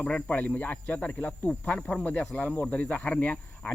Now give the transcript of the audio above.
सम्राट पळाली. म्हणजे आजच्या तारखेला तुफान फॉर्ममध्ये असलेला मोरदरीचा हरण्या. आणि